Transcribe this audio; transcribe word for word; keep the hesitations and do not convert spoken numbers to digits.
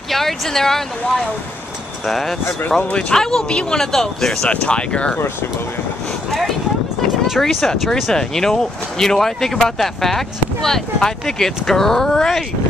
Yards than there are in the wild. That's probably true. I will be one of those. There's a tiger. Of course you will be. I already promised I could have. Teresa, Teresa, you know, you know what I think about that fact? What? I think it's great.